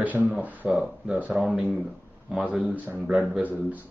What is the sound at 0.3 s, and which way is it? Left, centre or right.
Speech, centre.